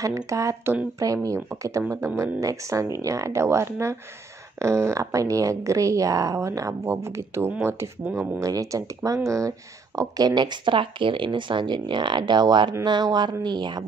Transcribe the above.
Katun premium. Oke teman-teman, next selanjutnya ada warna apa ini ya, grey ya, warna abu-abu gitu, motif bunga-bunganya cantik banget. Oke, next terakhir ini selanjutnya ada warna-warni ya.